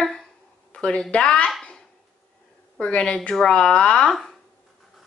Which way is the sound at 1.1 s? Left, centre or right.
Centre.